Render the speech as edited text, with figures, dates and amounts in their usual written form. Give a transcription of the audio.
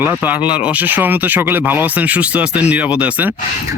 তো আল্লাহর অশেষ রহমতে সকলে ভালো আছেন, সুস্থ আছেন, নিরাপদে আছেন।